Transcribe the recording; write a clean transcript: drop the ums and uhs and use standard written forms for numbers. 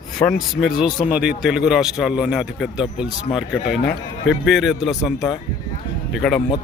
Friends, మీరు చూస్తున్నది తెలుగు రాష్ట్రాల్లోనే అతిపెద్ద బుల్స్ మార్కెట్ అయిన పెబ్బేరు ఎద్దుల సంత. ఇక్కడ.